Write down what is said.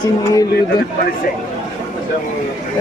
Є люди.